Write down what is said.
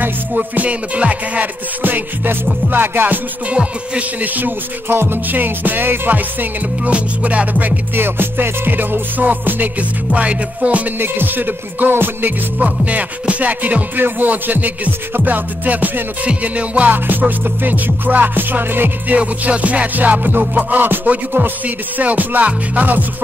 High school, if you name it black, I had it to sling. That's when fly guys used to walk with fish in his shoes. Harlem changed, now everybody singing the blues without a record deal. Feds get a whole song from niggas. Wired informing niggas, should've been gone with niggas. Fuck now, but Tacky done been warned your niggas about the death penalty and then why? First offense you cry, trying to make a deal with Judge Match up and over, or you gon' see the cell block. I hustle.